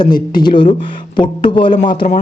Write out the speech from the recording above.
നെറ്റിയിൽ ഒരു പൊട്ടുപോലെ മാത്രമാണ്.